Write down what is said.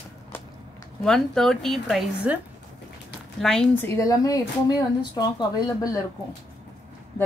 130 price. Lines இதெல்லாமே எப்போவுமே வந்து ஸ்டாக் அவைலபிள் இருக்கும். இந்த.